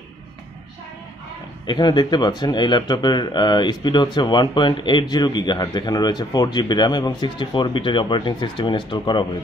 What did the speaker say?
এখানে দেখতে পাচ্ছেন এই ল্যাপটপের স্পিড হচ্ছে 1.80 গিগাহার্টজ। এখানে রয়েছে 4 জিবি র্যাম এবং 64 বিটের operating system install করা হয়েছে।